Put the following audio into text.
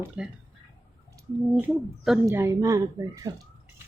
แล้ว โอ้โหต้นใหญ่มากเลยค่ะ